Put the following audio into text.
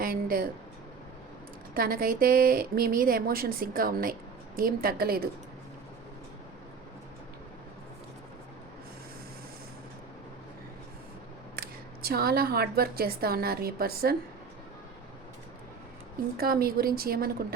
And తనకైతే మీ మీద emotions ఇంకా ఉన్నాయి, ఏం తగ్గలేదు. చాలా హార్డ్ వర్క్ చేస్తూ ఉన్నారు మీ పర్సన్. ఇంకా మీ గురించి ఏమనుకుంటా